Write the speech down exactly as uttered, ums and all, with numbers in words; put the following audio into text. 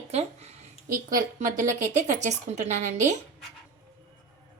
Equal మధ్యలోకి అయితే cut చేసుకుంటున్నానండి.